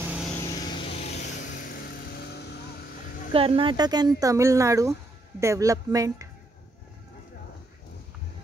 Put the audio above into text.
Karnataka and Tamil Nadu development.